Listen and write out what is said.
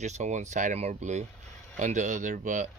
Just on one side and more blue on the other, but.